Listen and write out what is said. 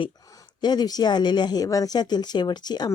या दिवशी आलेले आहे वर्षातील शेवटची.